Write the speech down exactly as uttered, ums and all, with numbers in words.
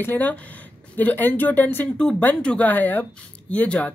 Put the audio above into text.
लेना कि जो एंजियोटेंसिन टू बन चुका है, अब ये जाता।